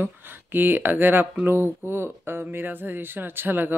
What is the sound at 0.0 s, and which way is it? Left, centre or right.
Speech, right.